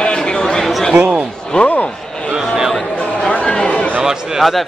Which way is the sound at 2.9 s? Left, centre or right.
Left.